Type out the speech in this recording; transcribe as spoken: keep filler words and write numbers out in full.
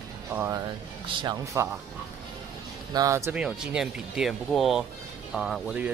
呃想法。那这边有纪念品店，不过啊，呃，我的原。